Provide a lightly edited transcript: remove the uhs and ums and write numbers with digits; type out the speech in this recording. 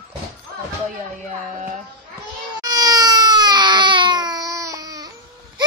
Apa ya ya?